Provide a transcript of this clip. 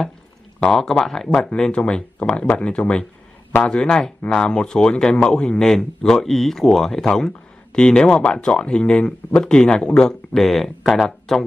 Đó, các bạn hãy bật lên cho mình, các bạn hãy bật lên cho mình. Và dưới này là một số những cái mẫu hình nền gợi ý của hệ thống. Thì nếu mà bạn chọn hình nền bất kỳ này cũng được để cài đặt trong.